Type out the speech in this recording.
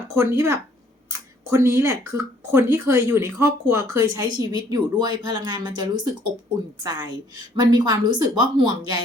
คนที่แบบ คนนี้แหละคือคนที่เคยอยู่ในครอบครัวเคยใช้ชีวิตอยู่ด้วยพลังงานมันจะรู้สึกอบอุ่นใจ มันมีความรู้สึกว่าห่วงใย